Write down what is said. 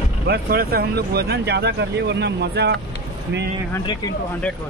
बस थोड़ा सा हम लोग वजन ज़्यादा कर लिए, वरना मज़ा में 100 into 100 हो।